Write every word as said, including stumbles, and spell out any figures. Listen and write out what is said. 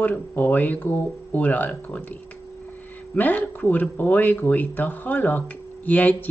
Bolygó uralkodik. Merkur bolygó itt a halak